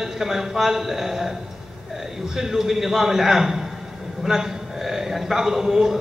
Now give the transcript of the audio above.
كما يقال يخل بالنظام العام. هناك يعني بعض الأمور.